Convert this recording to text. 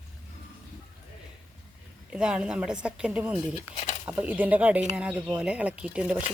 ഇതാണ് നമ്മുടെ സെക്കൻഡ് മുന്തിരി. അപ്പോൾ ഇതിന്റെ കടയിൽ ഞാൻ അതുപോലെ ഇളക്കിയിട്ടുണ്ട്. പക്ഷേ.